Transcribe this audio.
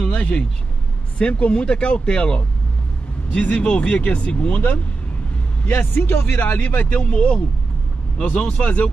Né, gente? Sempre com muita cautela, ó. Desenvolvi aqui a segunda. E assim que eu virar ali vai ter um morro. Nós vamos fazer o